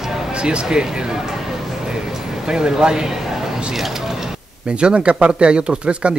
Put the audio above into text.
Si es que el Toño del Valle renuncia. Mencionan que aparte hay otros tres candidatos.